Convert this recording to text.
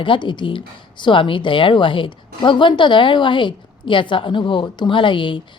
येतील. स्वामी दयाळू आहेत, भगवंत दयाळू आहेत याचा अनुभव तुम्हाला येईल.